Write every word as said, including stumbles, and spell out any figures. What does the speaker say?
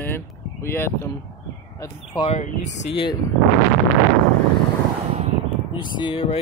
Man, we at them at the park. You see it. You see it right.